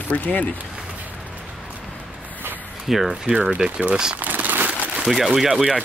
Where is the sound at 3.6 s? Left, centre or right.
Right.